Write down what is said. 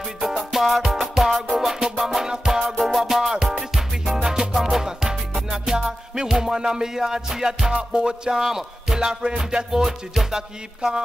We just a spar go a club, a man a spar go a bar. She see we in a truck and bus and see we in a car. Me woman and me yard, she a talk about charm. Tell her friend just but she just a keep calm.